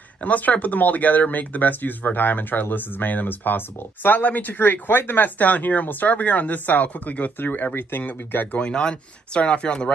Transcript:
And let's try to put them all together, make the best use of our time, and try to list as many of them as possible. So that led me to create quite the mess down here, and we'll start over here on this side. I'll quickly go through everything that we've got going on. Starting off here on the right.